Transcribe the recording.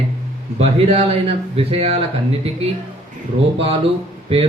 బహిరాలైన విషయాలకన్నిటికీ రూపాలు, పేరు.